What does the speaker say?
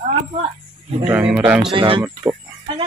Maraming maraming salamat po.